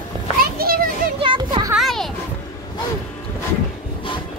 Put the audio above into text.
Let's see who can jump the highest.